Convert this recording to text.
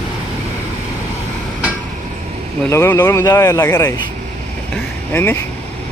Loge loge muja lage rai. Ini.